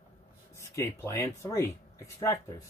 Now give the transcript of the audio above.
Escape Plan 3, Extractors.